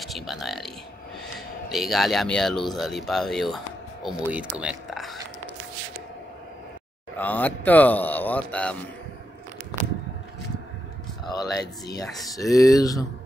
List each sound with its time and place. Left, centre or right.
0.0 s a sound: centre
1.7 s speech: centre
7.2 s a man's voice: centre
11.2 s a man's voice: centre